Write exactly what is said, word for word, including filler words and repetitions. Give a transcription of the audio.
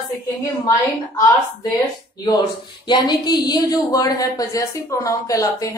सीखेंगे mine, ours, theirs, yours, यानी कि ये जो वर्ड है पजेसिव प्रोनाउन कहलाते हैं।